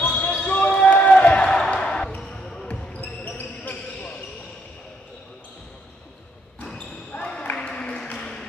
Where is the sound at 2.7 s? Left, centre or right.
Left.